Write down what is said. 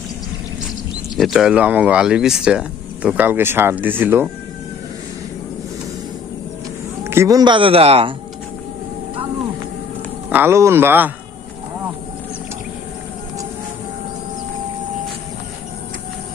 এটা হলো আমাকে আলি বিছরা। তো কালকে সার দিছিল। কি বুনবা দাদা? আলু বুনবা?